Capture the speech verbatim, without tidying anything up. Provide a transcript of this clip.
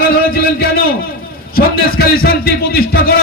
ধরেছিলেন কেন? সন্দেশখালী শান্তি প্রতিষ্ঠা করা।